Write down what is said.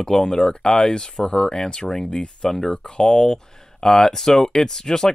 Glow-in-the-dark eyes for her answering the thunder call. So it's just like